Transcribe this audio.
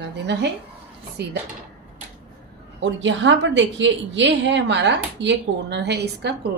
देना है सीधा। और यहाँ पर देखिए ये है हमारा, ये कॉर्नर है इसका।